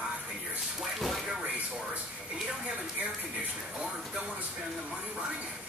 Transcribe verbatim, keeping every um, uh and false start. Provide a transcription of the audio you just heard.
And you're sweating like a racehorse, and you don't have an air conditioner or don't want to spend the money running it.